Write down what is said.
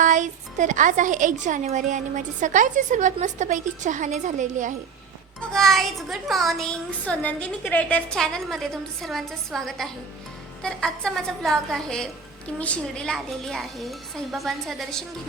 Guys, तर आज आहे 1 जानेवारी आणि माझी सकाळची सुरुवात मस्तपैकी चहाने झालेली आहे. Guys, good morning. So Nandini creator चॅनलमध्ये तुमचं सर्वांचं स्वागत आहे. तर आजचा माझा ब्लॉग आहे की मी शिर्डीला आलेली आहे साईबाबांचं दर्शन घेण्यासाठी.